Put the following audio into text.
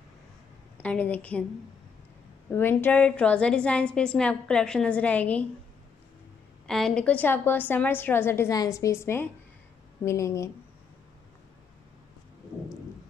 And देखें, winter trouser design भी इसमें आपको कलेक्शन नज़र आएगी एंड कुछ आपको summer trouser design भी इसमें मिलेंगे।